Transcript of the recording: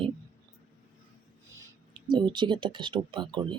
ರುಚಿಗೆ ತಕ್ಕಷ್ಟು ಉಪ್ಪು ಹಾಕ್ಕೊಳ್ಳಿ.